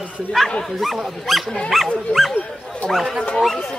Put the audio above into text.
Aber.